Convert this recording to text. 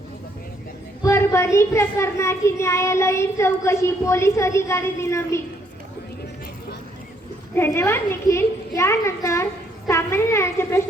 परभणी प्रकरणाची न्यायालयीन चौकशी, पोलीस अधिकारी निलंबित. धन्यवाद निखिल. यानंतर सामान्य ज्ञानाचे प्रश्न.